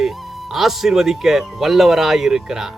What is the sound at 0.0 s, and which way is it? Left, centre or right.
Speech, centre.